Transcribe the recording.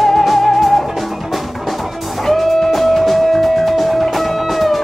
(no speech)